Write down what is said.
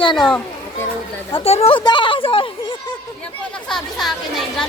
Yan o. Ate Roda. Ate Roda! Sorry. Yan po nagsabi sa akin eh.